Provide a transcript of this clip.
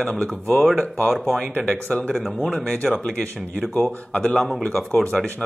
நம்மளுக்கு word, power point and எக்ஸல்ங்கிற இந்த மூணு மேஜர் அப்ளிகேஷன் இருக்கோ, அது இல்லாமல் உங்களுக்கு of course additional.